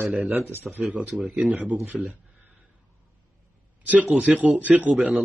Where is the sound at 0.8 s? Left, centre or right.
Centre.